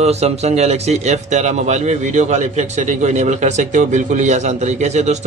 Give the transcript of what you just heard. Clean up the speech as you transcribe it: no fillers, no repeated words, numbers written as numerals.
Samsung Galaxy F13 mobile में video call effect setting को enable कर सकते हो बिल्कुल ही आसान तरीके से। दोस्तों।